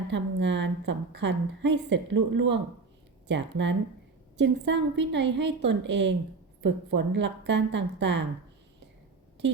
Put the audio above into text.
ทำงานสำคัญให้เสร็จลุล่วง จากนั้นจึงสร้างวินัยให้ตนเอง ฝึกฝนหลักการต่างๆ ที่